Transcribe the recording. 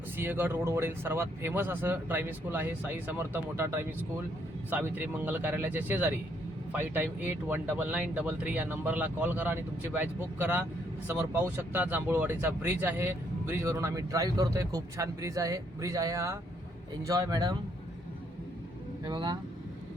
सिंहगड रोडवरील सर्वात फेमस असं ड्रायव्हिंग स्कूल आहे, साई समर्थ मोठा ड्रायव्हिंग स्कूल, सावित्री मंगल कार्यालयाच्या शेजारी. 5 8 19933 या नंबरला कॉल करा आणि तुमची बॅच बुक करा. समोर पाहू शकता, जांभूळवाडीचा ब्रिज आहे. ब्रिजवरून आम्ही ड्राईव्ह करतोय. खूप छान ब्रिज आहे हा. Enjoy madam. हे बघा.